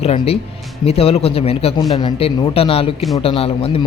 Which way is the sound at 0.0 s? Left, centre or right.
Centre.